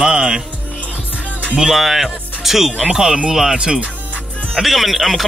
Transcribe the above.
Mulan 2. I'm gonna call it Mulan 2. I think I'm gonna come.